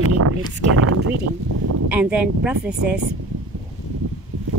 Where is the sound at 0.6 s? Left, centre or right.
Right.